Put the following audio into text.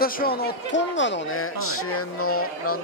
私はトンガのね、支援のラン